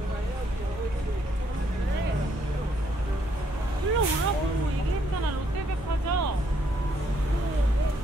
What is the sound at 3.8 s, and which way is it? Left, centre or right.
Vehicle, right.